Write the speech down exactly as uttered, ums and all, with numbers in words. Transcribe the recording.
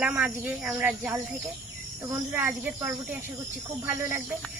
আজকে আমরা জাল থেকে। তো বন্ধুরা, আজকের পর্বটি আশা করছি খুব ভালো লাগবে।